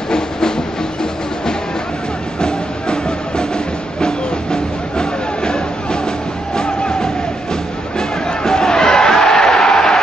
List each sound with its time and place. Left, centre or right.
2.4 s music: left
6.5 s vehicle: centre
8.5 s crowd: centre